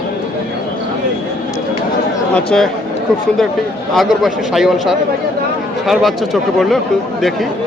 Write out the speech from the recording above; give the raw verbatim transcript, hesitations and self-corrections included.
আচ্ছা, খুব সুন্দর একটি আগরবাসী সাইওয়াল সার সার বাচ্চা চোখে পড়লো, একটু দেখি।